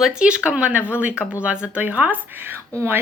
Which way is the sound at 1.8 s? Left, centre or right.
Right.